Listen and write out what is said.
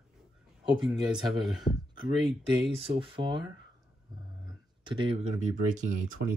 Hoping you guys have a great day so far. Today we're going to be breaking a 20.